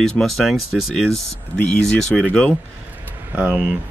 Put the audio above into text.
These Mustangs, this is the easiest way to go.